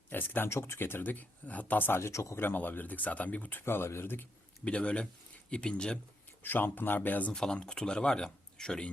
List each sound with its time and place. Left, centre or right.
0.1 s speech: left
2.0 s speech: left
2.4 s speech: left
3.6 s speech: left
4.6 s speech: centre
6.4 s speech: left
7.3 s speech: centre